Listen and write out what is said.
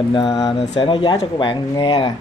Mình sẽ nói giá cho các bạn nghe nè.